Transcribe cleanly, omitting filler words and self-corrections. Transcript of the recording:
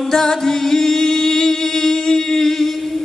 Da di.